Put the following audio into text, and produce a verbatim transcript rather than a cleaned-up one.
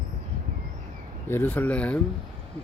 예루살렘.